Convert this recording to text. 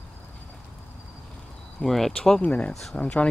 We're at 12 minutes. I'm trying to